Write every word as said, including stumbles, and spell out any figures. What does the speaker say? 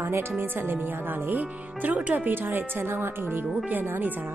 နဲ့ထမင်းချက်လင်မယားကလည်းသူတို့အတွက်ပေးထားတဲ့ခြံထောင်ကအိမ်လေးကိုပြန်နားနေကြတာ။